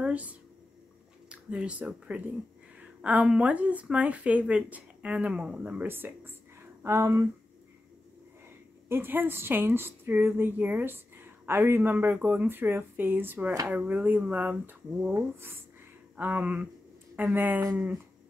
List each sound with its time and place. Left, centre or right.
0.0 s a sound: right
1.3 s a woman's voice: centre
5.9 s a woman's voice: right
8.8 s a woman's voice: right